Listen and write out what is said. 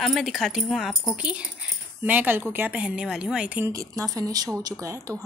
अब मैं दिखाती हूँ आपको कि मैं कल को क्या पहनने वाली हूँ। I think इतना फिनिश हो चुका है तो।